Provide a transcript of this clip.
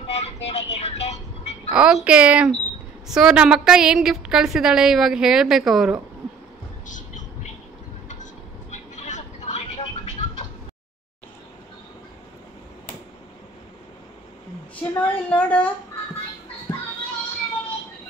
Okay, so ನಮ್ಮಕ್ಕ ಏನು gift ಕಳಿಸಿದಾಳೆ ಇವಾಗ ಹೇಳಬೇಕು ಅವರು. ಶಿನೋ, ಇಲ್ಲಿ ನೋಡು.